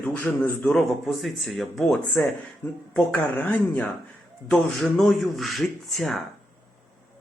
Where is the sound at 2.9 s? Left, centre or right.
Left.